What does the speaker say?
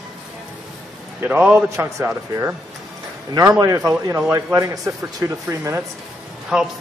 Get all the chunks out of here. And normally, if I, like letting it sit for 2 to 3 minutes helps.